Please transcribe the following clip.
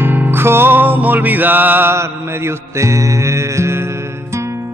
¿Cómo olvidarme de usted?